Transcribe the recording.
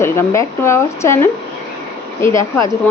Welcome back to our channel. এই দেখো, আজ।